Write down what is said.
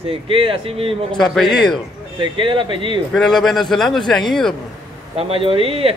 Se queda así mismo. Como su apellido. Se queda el apellido. Pero los venezolanos se han ido, pues. La mayoría.